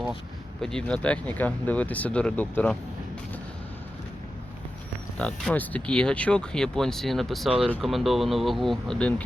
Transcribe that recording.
Подібна техніка, дивитися до редуктора. Так, ось такий гачок. Японці написали рекомендовану вагу 1.